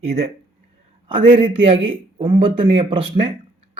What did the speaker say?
ಇದೆ. ಅದೇ ರೀತಿಯಾಗಿ ಒಂಬತ್ತನೆಯ ಪ್ರಶ್ನೆ.